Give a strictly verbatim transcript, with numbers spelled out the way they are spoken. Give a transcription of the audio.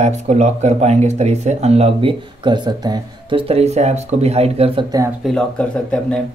Apps को lock कर पाएंगे, इस तरीके से अनलॉक भी कर सकते हैं। तो इस तरीके से ऐप्स को भी हाइड कर सकते हैं, ऐप्स भी लॉक कर सकते हैं अपने।